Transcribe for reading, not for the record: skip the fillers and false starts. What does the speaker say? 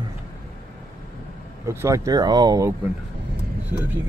Looks like they're all open. So if you